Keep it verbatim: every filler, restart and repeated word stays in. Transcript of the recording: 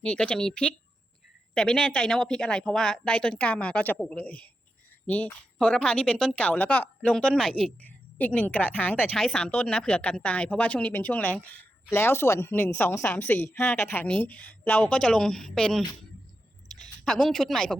นี่ก็จะมีพริก แต่ไม่แน่ใจนะว่าพริกอะไรเพราะว่าได้ต้นกล้ามาก็จะปลูกเลย นี่โหระพานี่เป็นต้นเก่าแล้วก็ลงต้นใหม่อีกอีกหนึ่งกระถางแต่ใช้สามต้นนะเผื่อกันตายเพราะว่าช่วงนี้เป็นช่วงแล้งแล้วส่วนหนึ่งสองสามสี่ห้ากระถางนี้ เราก็จะลงเป็น ผักบุ้งชุดใหม่ผัก